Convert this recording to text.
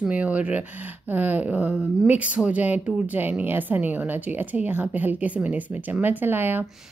में और मिक्स हो जाए, टूट जाए, नहीं, ऐसा नहीं होना चाहिए। अच्छा, यहाँ पे हल्के से मैंने इसमें चम्मच चलाया।